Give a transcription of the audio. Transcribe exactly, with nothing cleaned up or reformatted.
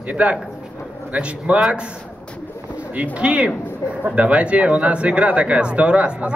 Итак, значит, Макс и Ким. Давайте, у нас игра такая, сто раз.